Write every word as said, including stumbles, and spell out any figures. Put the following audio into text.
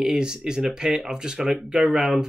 Is, is in a pit. I've just got to go round.